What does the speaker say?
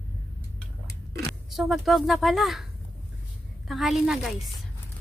So, mag-12 na pala. Tanghali na, guys.